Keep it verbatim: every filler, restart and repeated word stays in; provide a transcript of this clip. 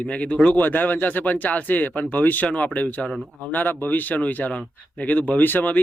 મેં કીધું થોડુંક વધારે વંચાશે પણ ચાલશે, પણ ભવિષ્યનું આપણે વિચારવાનું, આવનારા ભવિષ્યનું વિચારવાનું. મેં કીધું ભવિષ્યમાં બી.